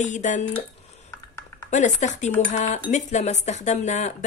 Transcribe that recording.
جيدا ونستخدمها مثل ما استخدمنا.